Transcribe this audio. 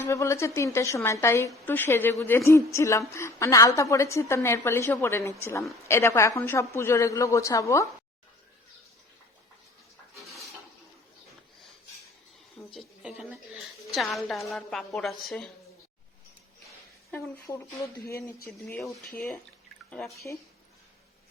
আসবে বলেছে 3টের সময়, তাই একটু সেজে গুজে নিচ্ছিলাম, মানে আলতা পরেছি তো নেল পালিশও পরে নিচ্ছিলাম। এই দেখো এখন সব পুজোর এগুলো গোছাবো। এখানে চাল ডাল আর পাঁপড় আছে। এখন ফুলগুলো ধুয়ে নিচ্ছি, ধুয়ে উঠিয়ে রাখি।